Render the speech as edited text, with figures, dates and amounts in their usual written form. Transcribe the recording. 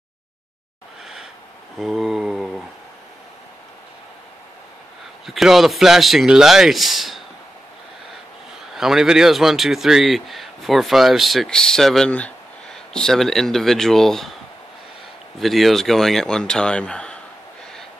Ooh. Look at all the flashing lights. How many videos? 1, 2, 3, 4, 5, 6, 7. 7 individual videos going at one time.